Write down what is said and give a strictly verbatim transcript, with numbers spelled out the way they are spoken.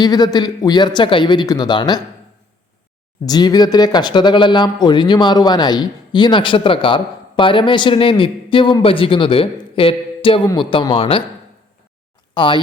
ജീവിതത്തിൽ ഉയർച്ച കൈവരിക്കുന്നതാണ്. ജീവിതത്തിലെ കഷ്ടതകളെല്ലാം ഒഴിഞ്ഞു മാറുവാനായി ഈ നക്ഷത്രക്കാർ പരമേശ്വരനെ നിത്യവും ഭജിക്കുന്നത് ഏറ്റവും ഉത്തമമാണ്. ആയി.